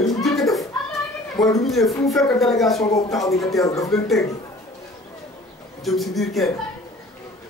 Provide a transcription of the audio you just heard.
Li mu njëkk a def mooy bi mu ñëwee, fu mu fekk délégation boobu taxaw di ko teeru, daf leen teggi jëm si biir kee bi.